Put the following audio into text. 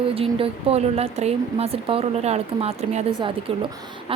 ജിൻഡോ പോലുള്ള അത്രയും മസിൽ പവറുള്ള ഒരാൾക്ക് മാത്രമേ അത് സാധിക്കുള്ളൂ.